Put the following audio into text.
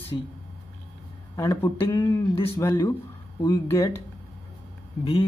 C, and putting this value we get V.